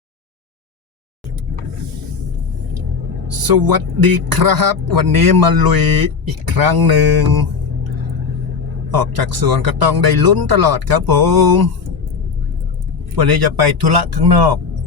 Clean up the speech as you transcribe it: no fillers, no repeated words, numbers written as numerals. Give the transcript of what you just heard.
สวัสดีครับ วันนี้มาลุยอีกครั้งหนึ่ง ออกจากสวนก็ต้องได้ลุ้นตลอดครับผม วันนี้จะไปธุระข้างนอก